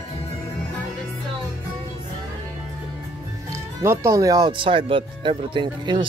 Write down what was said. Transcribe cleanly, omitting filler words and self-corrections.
Not only outside, but everything.